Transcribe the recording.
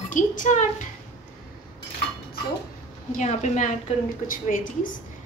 की चाट। सो यहाँ पे मैं ऐड करूँगी कुछ वेजीज।